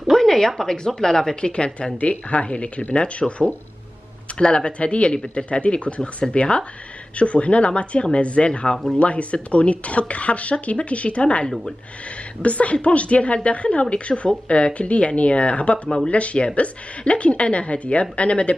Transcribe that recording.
وهنايا par exemple la lavette اللي كانت عندي، ها هي لك البنات، شوفوا la lavette هذه اللي بدلت، هذه اللي كنت نغسل بها. شوفوا هنا la matière مازالها، والله صدقوني تحك حرشه كيما كي شريتها مع الأول، بصح l'éponge ديالها لداخل هاوليك شوفوا كلي يعني هبط ما ولاش يابس. لكن أنا هديه أنا ماذا.